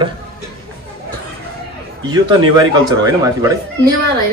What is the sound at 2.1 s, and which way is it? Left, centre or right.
Speech, centre.